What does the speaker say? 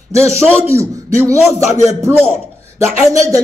They showed you the ones that were blood, that INEC.